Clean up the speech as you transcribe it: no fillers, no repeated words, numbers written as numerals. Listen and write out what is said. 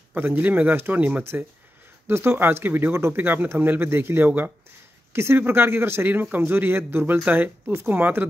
Patanjali mega store Neemuch से। दोस्तों, आज के वीडियो का टॉपिक आपने थंबनेल पे देख ही लिया होगा। किसी भी प्रकार की अगर शरीर में कमजोरी है, दुर्बलता है, तो उसको मात्र